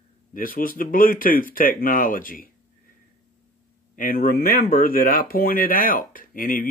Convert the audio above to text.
This was the Bluetooth technology. And remember that I pointed out, any of